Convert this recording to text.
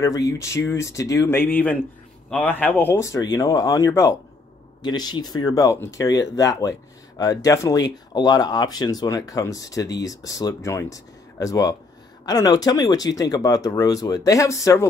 Whatever you choose to do, maybe even have a holster, you know, on your belt. Get a sheath for your belt and carry it that way. Definitely a lot of options when it comes to these Slipjoints as well. I don't know. Tell me what you think about the Rosewood. They have several